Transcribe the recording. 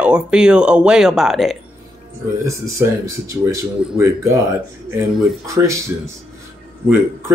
Or feel a way about that. Well, it's the same situation with God and with Christians. With